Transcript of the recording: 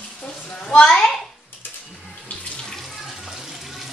No, it's not. What?